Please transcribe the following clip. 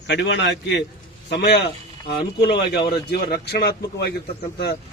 ಕಡಿವಾಣ ಹಾಕಿ ಸಮಯ ಅನುಕೂಲವಾಗಿ ಅವರ ಜೀವ ರಕ್ಷಣಾತ್ಮಕವಾಗಿರ್ತಕ್ಕಂಥ.